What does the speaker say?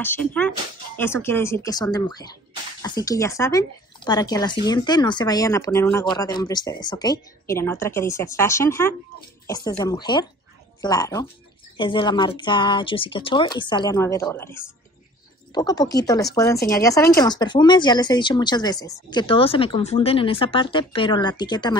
Fashion Hat, eso quiere decir que son de mujer. Así que ya saben, para que a la siguiente no se vayan a poner una gorra de hombre ustedes, ¿ok? Miren, otra que dice Fashion Hat. Esta es de mujer, claro. Es de la marca Juicy Couture y sale a $9. Poco a poquito les puedo enseñar. Ya saben que en los perfumes ya les he dicho muchas veces que todos se me confunden en esa parte, pero la etiqueta